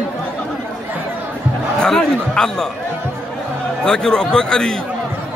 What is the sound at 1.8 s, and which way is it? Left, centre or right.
Speech, centre.